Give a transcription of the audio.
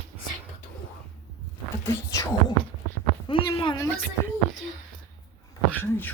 Сядь по. Та ти чого? Ну нема, ну не Заміть. Боже, нічого.